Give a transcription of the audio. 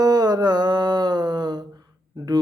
তারা।